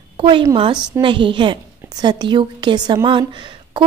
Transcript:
कोई मांस नहीं है। सतयुग के समान।